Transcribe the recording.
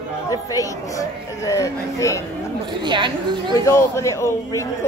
The feet, the thing, with all the little wrinkles.